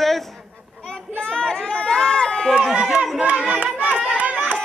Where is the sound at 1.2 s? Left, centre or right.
Left.